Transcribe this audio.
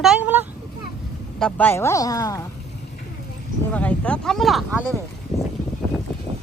कुठं आहे मला डब्बा आहे वय. हा, हे बघा इथं. थांबला आले वे.